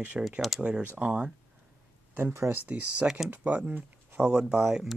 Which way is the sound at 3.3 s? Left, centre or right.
Right.